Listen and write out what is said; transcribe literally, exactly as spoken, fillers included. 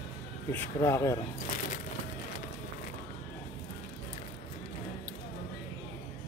Fish cracker.